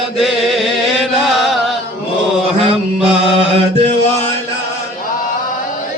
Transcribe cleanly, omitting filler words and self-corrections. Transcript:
Muhammad ওয়ালা।